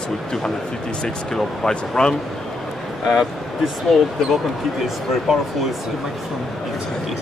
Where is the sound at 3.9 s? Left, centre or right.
Centre.